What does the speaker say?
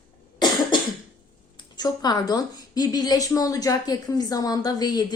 Çok pardon. Bir birleşme olacak yakın bir zamanda ve 7.